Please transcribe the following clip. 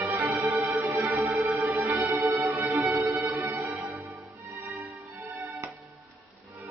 (no speech)